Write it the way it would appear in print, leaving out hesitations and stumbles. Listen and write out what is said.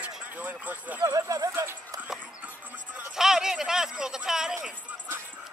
Good way to force it up. It's a tight end in high school. It's a tight end.